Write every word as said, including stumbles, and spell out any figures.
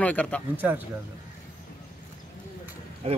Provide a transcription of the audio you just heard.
సమన్వయకర్త. ఇన్ఛార్జ్ కాదు.